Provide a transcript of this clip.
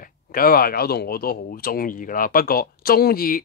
咁話搞到我都好中意噶啦。不過中意。